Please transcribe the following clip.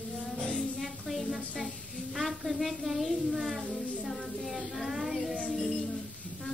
Neko ima sve, ako neka ima, samo treba.